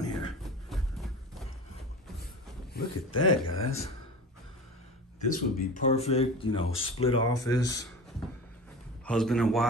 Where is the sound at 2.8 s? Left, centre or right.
Left.